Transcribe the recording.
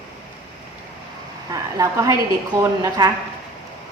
เราก็ให้เด็กๆคนนะคะ